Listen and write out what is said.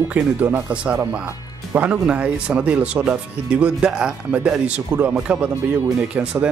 U keeni doonaa khasaare maaha. Waxaan ognahay sanadihii lasoo dhaafay xidigo da-a ama da-diisa ku dhow ama ka badanba iyagu inay keensadeen.